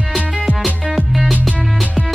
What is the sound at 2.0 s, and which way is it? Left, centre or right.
Music, right.